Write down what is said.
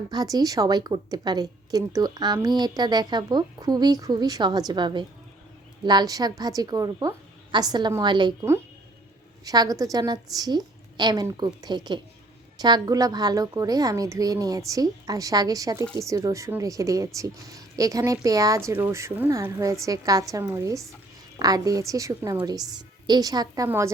ভাজি সবাই করতে পারে, কিন্তু আমি এটা দেখাবো খুবই খুবই সহজভাবে। লাল শাক ভাজি করব। আসসালামু আলাইকুম, স্বাগত জানাচ্ছি এমএন কুক থেকে। শাকগুলো ভালো করে আমি ধুয়ে নিয়েছি আর শাকের সাথে কিছু রসুন রেখে দিয়েছি। এখানে পেঁয়াজ, রসুন আর হয়েছে কাঁচা মরিচ আর দিয়েছি শুকনা মরিচ। এই শাকটা মজা।